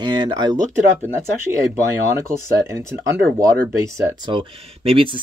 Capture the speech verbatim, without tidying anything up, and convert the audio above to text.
And I looked it up, and that's actually a Bionicle set, and it's an underwater base set. So maybe it's the